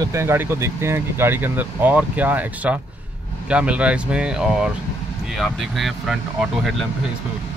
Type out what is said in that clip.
करते हैं गाड़ी को, देखते हैं कि गाड़ी के अंदर और क्या एक्स्ट्रा क्या मिल रहा है इसमें। और ये आप देख रहे हैं front auto headlamp है, इसमें।